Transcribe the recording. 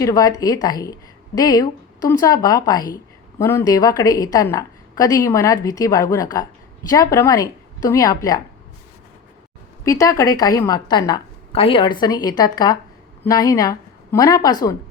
आशीर्वाद येत आहे. देव तुमचा बाप आहे, म्हणून देवाकडे येताना कधीही मनात भीती बाळगू नका. ज्याप्रमाणे तुम्ही आपल्या पिताकडे काही मागताना काही अडचणी येतात का? नाही ना? मनापासून.